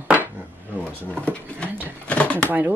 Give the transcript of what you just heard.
Yeah, real nice, isn't it? Random. You can find all.